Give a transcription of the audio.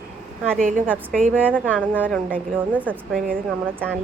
ആരെങ്കിലും സബ്സ്ക്രൈബ് ചെയ്യാതെ കാണുന്നവരുണ്ടെങ്കിൽ ഒന്ന് സബ്സ്ക്രൈബ് ചെയ്ത് നമ്മുടെ ചാനൽ.